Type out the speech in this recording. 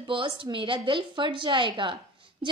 Burst, मेरा दिल फट जाएगा।